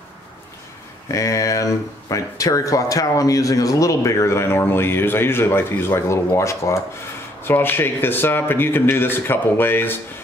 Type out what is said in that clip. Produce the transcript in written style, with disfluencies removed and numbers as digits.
And my Terrycloth towel I'm using is a little bigger than I normally use. I usually like to use like a little washcloth. So I'll shake this up, and you can do this a couple ways.